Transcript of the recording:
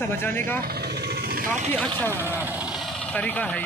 बचाने का काफ़ी अच्छा तरीका है।